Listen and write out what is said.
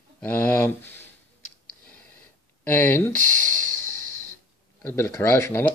And got a bit of corrosion on it.